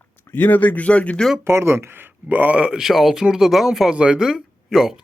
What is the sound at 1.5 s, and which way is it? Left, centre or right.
Speech, right.